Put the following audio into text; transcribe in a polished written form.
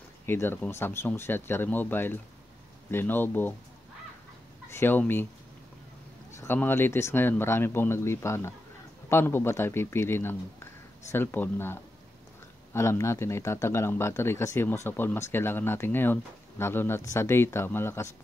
Either kung Samsung siya, Cherry Mobile, Lenovo, Xiaomi. Saka mga latest ngayon, marami pong naglipa na. Paano po ba tayo pipili ng cellphone na alam natin na itatagal ang battery? Kasi most of all, mas kailangan natin ngayon, lalo na sa data, malakas.